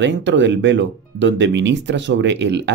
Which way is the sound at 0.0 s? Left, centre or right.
Right.